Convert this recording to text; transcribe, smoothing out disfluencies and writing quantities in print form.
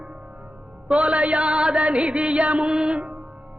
தொலையாத நிதியமும்.